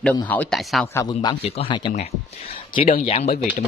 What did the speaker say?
Đừng hỏi tại sao Kha Vương bán chỉ có 200 ngàn. Chỉ đơn giản bởi vì trong